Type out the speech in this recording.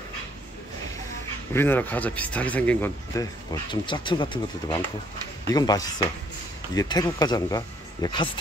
우리나라 과자 비슷하게 생긴 건데 뭐 좀 짝퉁 같은 것들도 많고, 이건 맛있어. 이게 태국 과자인가? 예,.